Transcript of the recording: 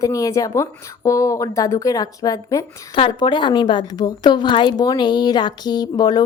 নিয়ে যাব, ও ওর দাদুকে রাখি বাঁধবে, তারপরে আমি বাঁধবো। তো ভাই বোন এই রাখি বলো।